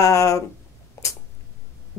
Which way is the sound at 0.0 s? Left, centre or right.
Left.